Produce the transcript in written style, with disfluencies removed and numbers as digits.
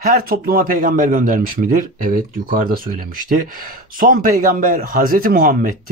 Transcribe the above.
Her topluma peygamber göndermiş midir? Evet, yukarıda söylemişti. Son peygamber Hazreti Muhammed'tir.